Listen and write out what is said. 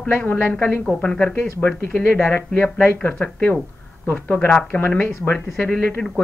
Apply online का link open करके इस भर्ती के लिए डायरेक्टली अप्लाई कर सकते हो। दोस्तों, अगर आपके मन में इस भर्ती से रिलेटेड कोई